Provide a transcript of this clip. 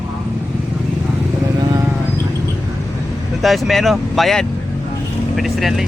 Ano na. Doon tayo sa may ano, bayad. Pedestrian lane.